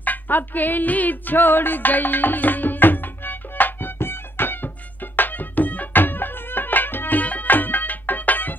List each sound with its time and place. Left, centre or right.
0.0 s music: left